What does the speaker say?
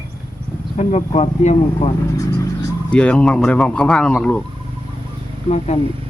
เพิ่นว่ากอดเตียหมู่ก่อน เดี๋ยวยังมักบ่ได้มักคำพางมักลูก มากัน